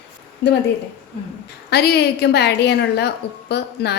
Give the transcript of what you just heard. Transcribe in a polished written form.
ഇത് മതിയല്ലേ? അരി വേവിക്കുമ്പോൾ ആഡ് ചെയ്യാനുള്ള ഉപ്പ്.